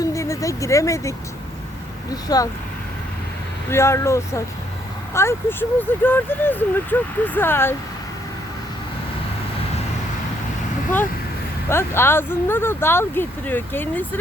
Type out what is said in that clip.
Denize giremedik. Lütfen duyarlı olsak. Ay kuşumuzu gördünüz mü? Çok güzel. Bak, bak ağzında da dal getiriyor. Kendisine.